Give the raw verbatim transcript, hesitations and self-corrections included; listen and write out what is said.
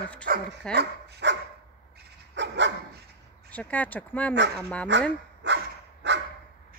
W czwórkę. Rzekaczek mamy, a mamy.